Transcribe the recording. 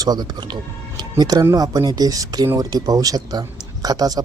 स्वागत करतो. मित्रांनो, आपण येथे स्क्रीनवरती पाहू शकता खताचा.